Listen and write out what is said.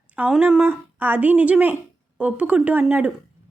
అవునమ్మా, అది నిజమే ఒప్పుకుంటూ అన్నాడు.